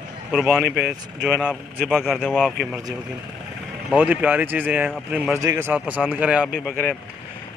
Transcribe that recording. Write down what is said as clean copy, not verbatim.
कुर्बानी पे जो है ना आप ज़िबा कर दें, वो आपकी मर्ज़ी होगी। बहुत ही प्यारी चीज़ें हैं, अपनी मर्ज़ी के साथ पसंद करें आप भी बकरे।